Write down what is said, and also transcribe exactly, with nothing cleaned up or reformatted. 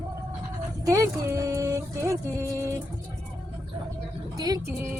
King King, King King. King King.